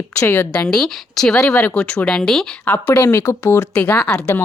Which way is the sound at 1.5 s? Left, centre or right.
Left.